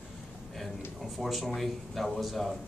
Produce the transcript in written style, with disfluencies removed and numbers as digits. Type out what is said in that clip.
And unfortunately, that was